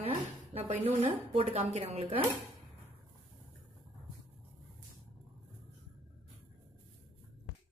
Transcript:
நான் இப்போ இன்னொன்று போட்டு காமிக்கிறேன் உங்களுக்கு.